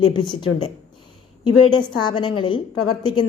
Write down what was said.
ലഭിച്ചിട്ടുണ്ട്. ഇവയുടെ സ്ഥാപനങ്ങളിൽ പ്രവർത്തിക്കുന്ന.